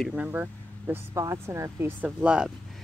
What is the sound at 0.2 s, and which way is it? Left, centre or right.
Speech, right.